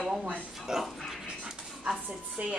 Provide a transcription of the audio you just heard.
I want one. I said, see.